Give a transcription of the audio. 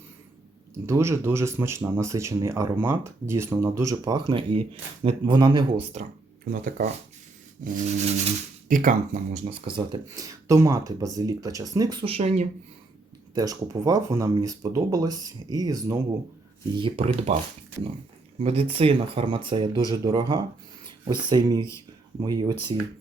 Дуже-дуже смачна, насичений аромат. Дійсно, вона дуже пахне і вона не гостра. Вона така пікантна, можна сказати. Томати, базилік та часник сушені. Теж купував, вона мені сподобалась і знову її придбав. Медицина, фармація дуже дорога. Ось цей мої оці.